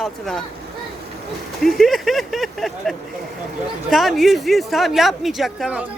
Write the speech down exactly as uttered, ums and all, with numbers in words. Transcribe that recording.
Altına. Tamam, yüz yüz, tamam yapmayacak, tamam.